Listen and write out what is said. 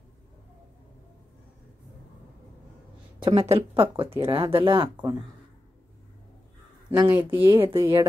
ಚೊಮ್ಮೆ ತಲ್ಪ ಹಾಕ್ಕೋತೀರ, ಅದೆಲ್ಲ ಹಾಕೋಣ. ನಂಗೆ ಇದು ಏದು ಎಡ.